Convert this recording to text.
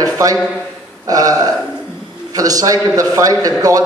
Faith, for the sake of the faith of God.